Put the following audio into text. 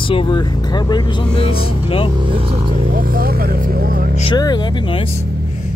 Silver carburetors on this? No? It's just I'll pop it if you want. Sure, that'd be nice.